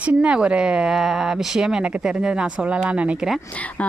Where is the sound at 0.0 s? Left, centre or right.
Right.